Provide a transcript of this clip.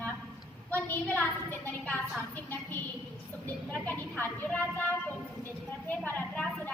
วันนี้เวลา 17:30 นาทีสมเด็จพระกนิษฐาธิราชเจ้ากรมสมเด็จพระเทพรัตนราชสุดา